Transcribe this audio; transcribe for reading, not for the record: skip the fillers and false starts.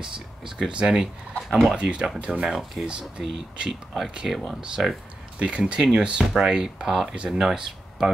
Is as good as any, and what I've used up until now is the cheap IKEA one. So the continuous spray part is a nice